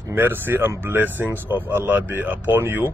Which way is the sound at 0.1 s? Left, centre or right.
Right.